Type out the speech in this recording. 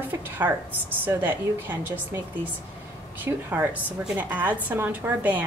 Perfect hearts so that you can just make these cute hearts. So we're going to add some onto our band.